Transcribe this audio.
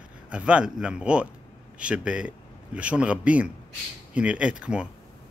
אבל למרות שבלשון רבים היא נראית כמו